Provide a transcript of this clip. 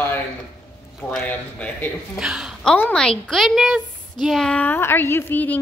Brand name. Oh my goodness. Yeah, are you feeding